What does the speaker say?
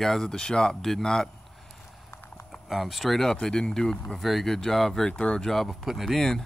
Guys at the shop did not, straight up, they didn't do a very good job, very thorough job of putting it in.